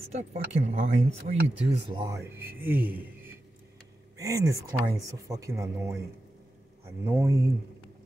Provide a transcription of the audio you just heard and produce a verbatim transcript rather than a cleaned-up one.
Stop fucking lying. That's all you do is lie. Jeez. Man, this client's so fucking annoying. Annoying.